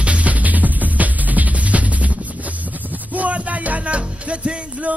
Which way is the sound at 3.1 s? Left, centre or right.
Right.